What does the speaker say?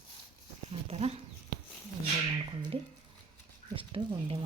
ಆ ಥರ ಉಂಡೆ ಮಾಡ್ಕೊಂಬಿಡಿ. ಇಷ್ಟು ಉಂಡೆ.